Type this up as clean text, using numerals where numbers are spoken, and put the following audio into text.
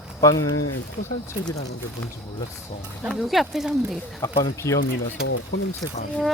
아빠는 코살책이라는 게 뭔지 몰랐어. 아, 여기 앞에서 하면 되겠다. 아빠는 비염이라서 코 냄새가 안 나.